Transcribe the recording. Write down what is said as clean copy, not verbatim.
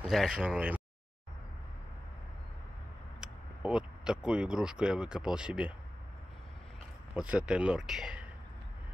Дальше роем. Вот такую игрушку я выкопал себе. Вот с этой норки.